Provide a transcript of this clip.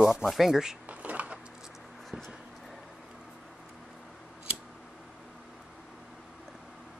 Off my fingers.